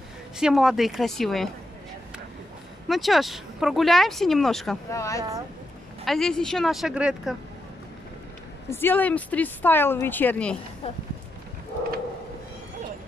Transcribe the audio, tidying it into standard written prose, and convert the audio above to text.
Все молодые, красивые. Ну чё ж, прогуляемся немножко? Давайте. А здесь еще наша Гретка. Сделаем street style вечерний.